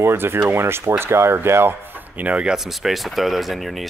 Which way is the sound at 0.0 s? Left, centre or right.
Right.